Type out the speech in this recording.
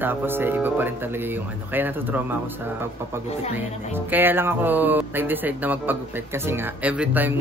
Tapos eh, iba pa rin talaga yung ano. Kaya natutrauma ako sa pagpapagupit na yan eh. Kaya lang ako nag-decide na magpagupit kasi nga, every time